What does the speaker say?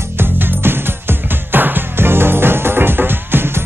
(no speech)